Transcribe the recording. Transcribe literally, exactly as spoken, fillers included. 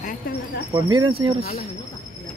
Pues miren, señores.